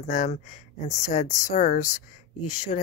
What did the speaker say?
Them and said, Sirs, ye should.